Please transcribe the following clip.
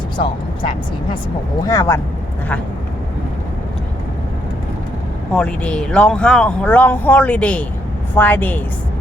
12 3 4 5 16โอ้5วันนะคะ Holiday long holiday 5 days.